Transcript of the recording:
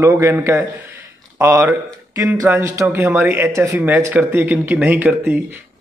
लो gain का है, और किन ट्रांजिस्टरों की हमारी HFE match करती है, किन की नहीं करती।